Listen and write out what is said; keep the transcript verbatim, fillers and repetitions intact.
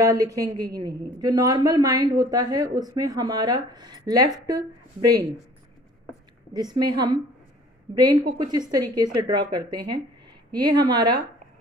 लिखेंगे ही नहीं। जो नॉर्मल माइंड होता है उसमें हमारा लेफ्ट ब्रेन, जिसमें हम ब्रेन को कुछ इस तरीके से ड्रॉ करते हैं, ये हमारा।